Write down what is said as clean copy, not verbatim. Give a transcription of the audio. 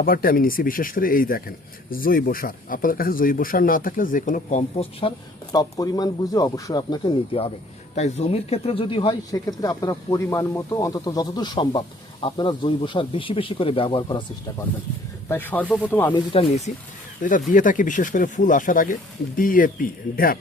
খাবারটি আমি নিছি বিশেষ করে এই দেখেন জৈব সার। আপনাদের কাছে জৈব সার না থাকলে যে কোনো কম্পোস্ট সার টপ পরিমাণ বুঝে অবশ্যই আপনাকে নিতে হবে। তাই জমির ক্ষেত্রে যদি হয় সেক্ষেত্রে আপনারা পরিমাণ মতো অন্তত যতদূর সম্ভব আপনারা জৈব সার বেশি বেশি করে ব্যবহার করার চেষ্টা করবেন। তাই সর্বপ্রথম আমি যেটা নিয়েছি, যেটা দিয়ে থাকি বিশেষ করে ফুল আসার আগে ডিএপি ঢ্যাপ।